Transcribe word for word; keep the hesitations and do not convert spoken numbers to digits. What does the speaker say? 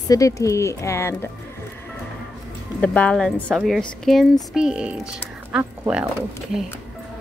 Acidity and the balance of your skin's pH. Acwell. Okay.